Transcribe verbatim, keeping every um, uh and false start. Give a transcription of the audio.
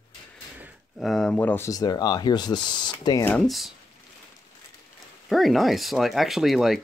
Um, what else is there? Ah, here's the stands. Very nice. Like actually, like.